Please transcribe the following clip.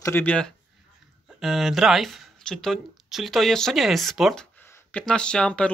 W trybie drive, czyli to jeszcze nie jest sport. 15 A